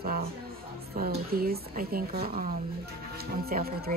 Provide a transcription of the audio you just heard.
Well. So these I think are on sale for $3.